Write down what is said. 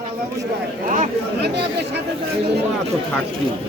তো থাকতি।